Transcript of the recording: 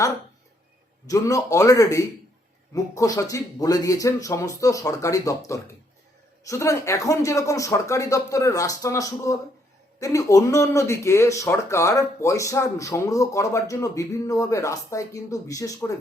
জন্য অলরেডি মুখ্য সচিব বলে দিয়েছেন সমস্ত সরকারি দপ্তরকে। সুতরাং এখন যেরকম সরকারি দপ্তরের রাশ টানা শুরু হবে, তেমনি অন্য অন্য দিকে সরকার পয়সা সংগ্রহ করবার জন্য বিভিন্নভাবে রাস্তায় কিন্তু বিশেষ করে।